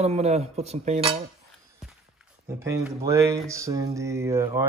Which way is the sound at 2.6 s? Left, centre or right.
Centre.